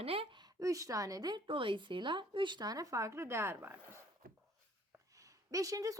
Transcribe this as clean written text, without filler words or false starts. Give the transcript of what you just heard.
3 tanedir. Dolayısıyla 3 tane farklı değer vardır. Beşinci.